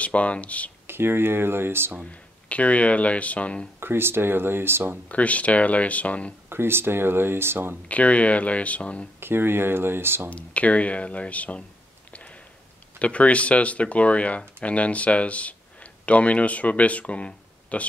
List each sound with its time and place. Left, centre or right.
0.0 s speech: left
0.8 s speech: right
2.0 s speech: left
3.8 s speech: right
5.0 s speech: left
6.5 s speech: right
7.9 s speech: left
9.2 s speech: right
10.3 s speech: left
12.1 s a sound: left
13.0 s speech: left